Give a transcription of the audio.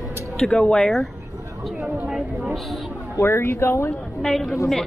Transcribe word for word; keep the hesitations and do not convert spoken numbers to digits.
To go where? To go to Maid of the Mist. Where are you going? Maid of the Mist.